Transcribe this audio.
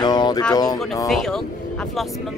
No, they don't. How you're going to feel. I've lost my